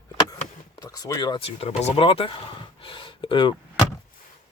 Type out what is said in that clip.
Так, свою рацію треба забрати.